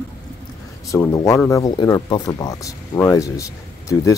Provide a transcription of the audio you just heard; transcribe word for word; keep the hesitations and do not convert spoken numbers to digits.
So when the water level in our buffer box rises through this